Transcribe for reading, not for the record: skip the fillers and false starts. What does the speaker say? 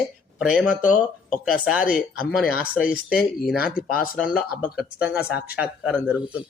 ప్రేమతో ఒక్కసారి అమ్మని ఆశ్రయిస్తే ఈనాటి పాసురంలో అమ్మ ఖచ్చితంగా సాక్షాత్కారం జరుగుతుంది.